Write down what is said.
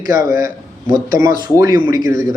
அமெரிக்காவை மொத்தமாக சோழியை முடிக்கிறதுக்கு.